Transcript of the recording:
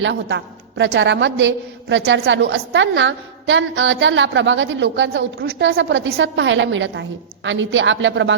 होता. प्रचारामध्ये प्रचार चालू असताना त्याला प्रभागातील लोकांचा उत्कृष्ट असा प्रतिसाद पाहायला मिळत आहे आणि ते आपल्या प्रभाग.